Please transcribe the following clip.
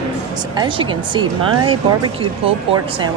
So as you can see, my barbecued pulled pork sandwich.